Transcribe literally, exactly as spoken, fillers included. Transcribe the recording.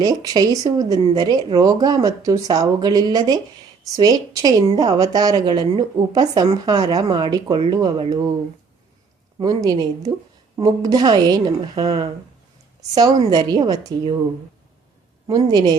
ಕ್ಷಯಿಸುವುದೆಂದರೆ ರೋಗ ಮತ್ತು ಸಾವುಗಳಿಲ್ಲದೆ ಸ್ವೇಚ್ಛೆಯಿಂದ ಅವತಾರಗಳನ್ನು ಉಪಸಂಹಾರ ಮಾಡಿಕೊಳ್ಳುವವಳು. ಮುಂದಿನದು ಮುಗ್ಧಾಯೈ ನಮಃ, ಸೌಂದರ್ಯವತಿಯು. ಮುಂದಿನ.